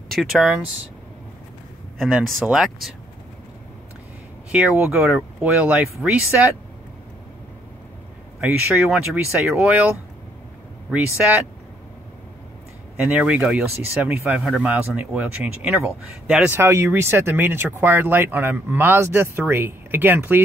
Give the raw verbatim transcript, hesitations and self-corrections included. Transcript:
Two turns, and then select. Here we'll go to oil life reset. Are you sure you want to reset your oil? Reset. And there we go. You'll see seventy-five hundred miles on the oil change interval. That is how you reset the maintenance required light on a Mazda three. Again, please.